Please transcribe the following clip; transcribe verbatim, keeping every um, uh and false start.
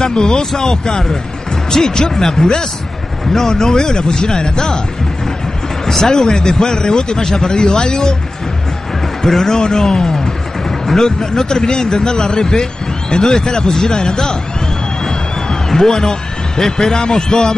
Tan dudosa, Oscar. Sí, yo me apurás. No, no veo la posición adelantada. Salvo que después del rebote me haya perdido algo. Pero no, no, no, no, no terminé de entender la repe en dónde está la posición adelantada. Bueno, esperamos todavía.